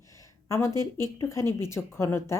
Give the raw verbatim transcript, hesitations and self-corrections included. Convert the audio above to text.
আমাদের একটুখানি বিচক্ষণতা।